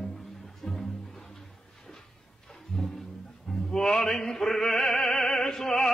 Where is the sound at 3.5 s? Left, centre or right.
Centre.